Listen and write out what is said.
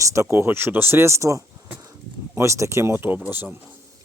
З такого чудо-средства. Ось таким от образом.